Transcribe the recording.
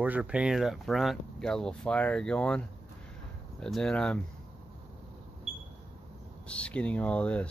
Doors are painted up front, got a little fire going, and then I'm skinning all this.